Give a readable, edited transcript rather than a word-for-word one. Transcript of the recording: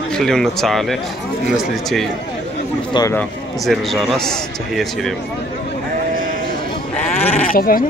خليونا التعاليق، الناس اللي تيضغطوا على زر الجرس، تحياتي لهم. مصطفى هنا.